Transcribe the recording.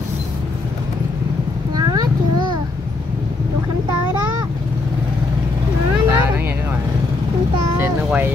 Nó chưa? Chuột hamster đó. Nó nghe các bạn. Hamster. Nó quay.